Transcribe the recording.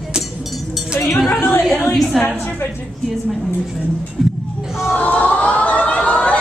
So you would rather let Italy be captured by He is my only friend.